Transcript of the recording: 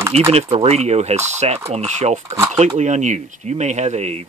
Even if the radio has sat on the shelf completely unused, you may have a